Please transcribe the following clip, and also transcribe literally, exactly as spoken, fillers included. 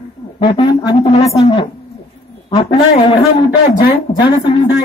भेटून आम्ही तुम्हाला सांगू. आपला एवढा मोठा जन जनसमुदाय.